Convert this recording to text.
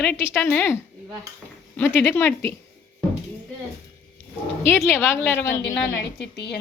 ಇಷ್ಟನ? ಮತ್ತೆ ಇದಕ್ಕೆ ಮಾಡ್ತಿ? ಇರ್ಲಿ, ಯಾವಾಗ್ಲಾರ ಒಂದಿನ ನಡಿತೈತಿ.